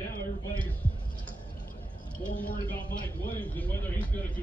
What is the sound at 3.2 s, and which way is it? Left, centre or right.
Speech, centre.